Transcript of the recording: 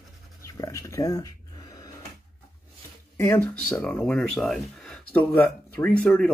Scratch the cash. And set on the winner side. Still got three $30.